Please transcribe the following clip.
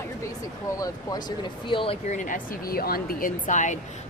Your basic Corolla, of course, you're going to feel like you're in an SUV on the inside.